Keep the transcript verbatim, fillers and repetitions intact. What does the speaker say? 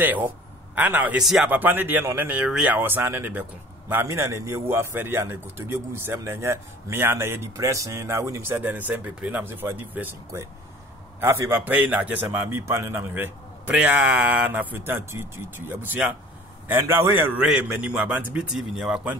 Hɔ ana esi a papa ne deɛ na ɔne ne we a ɔsan ne ne bɛko. Maame na n'ani ewu afɛre a ne kotodwe gu nsɛm na ɛnyɛ mmea na yɛ depression na wonim sɛ deɛ ne nsɛm bebree nam sɛ fa depression kɔɛ. Afei papa yi na akyɛ sɛ maame pa ne nam hwɛ prea na afei tan tui tui tui. Abusua, ɛndra hɔ yɛ ree m'anim Abantebe T V nea wakwan.